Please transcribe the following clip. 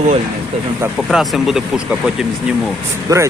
Скажімо так, покрасим, буде пушка, потім зніму. До речі,